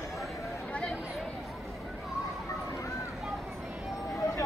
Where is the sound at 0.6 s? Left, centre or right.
Centre.